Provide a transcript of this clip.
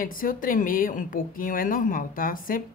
Se eu tremer um pouquinho é normal, tá? Sempre.